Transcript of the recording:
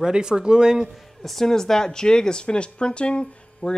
Ready for gluing. As soon as that jig is finished printing, we're